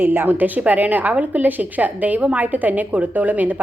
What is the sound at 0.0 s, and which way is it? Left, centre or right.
A woman's voice, right.